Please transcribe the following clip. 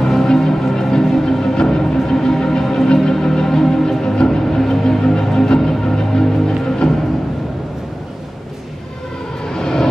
(no speech)